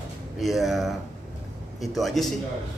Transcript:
Ya itu aja sih.